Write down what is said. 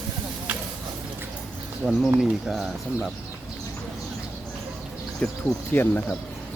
ส่วนมุมนี้ก็สำหรับ จุดธูปเทียนนะครับ